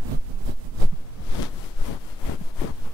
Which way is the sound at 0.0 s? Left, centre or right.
Right.